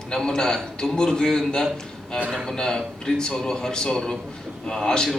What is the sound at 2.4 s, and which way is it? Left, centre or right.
Speech, centre.